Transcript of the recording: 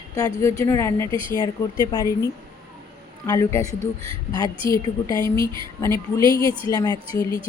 তো আজকে ওর জন্য রান্নাটা শেয়ার করতে পারিনি। আলুটা শুধু ভাজছি এটুকু টাইমই, মানে ভুলেই গেছিলাম অ্যাকচুয়ালি।